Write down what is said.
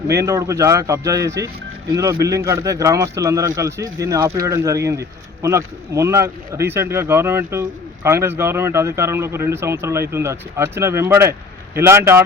Main రోడ్కు జాగా కబ్జా చేసి ఇందులో బిల్డింగ్ కడితే గ్రామస్తులందరం కలిసి దీన్ని ఆపివేయడం జరిగింది. మొన్న రీసెంట్గా కాంగ్రెస్ గవర్నమెంట్ అధికారంలోకి 2 సంవత్సరాలు అవుతుంది. వచ్చిన వెంబడే ఎలాంటి